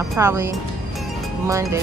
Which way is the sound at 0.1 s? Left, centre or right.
Centre.